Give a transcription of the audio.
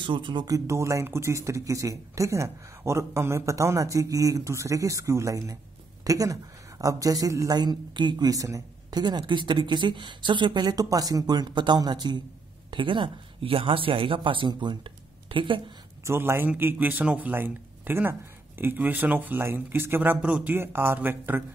सोच लो कि दो लाइन कुछ इस तरीके से है, ठीक है ना, और हमें पता होना चाहिए कि ये एक दूसरे के स्क्यू लाइन है, ठीक है ना। अब जैसे लाइन की इक्वेशन है, ठीक है ना, किस तरीके से, सबसे पहले तो पासिंग पॉइंट पता होना चाहिए, ठीक है ना, यहां से आएगा पासिंग पॉइंट, ठीक है। जो लाइन की equation of line, ठीक है ना, equation of line किसके बराबर होती है, आर वेक्टर।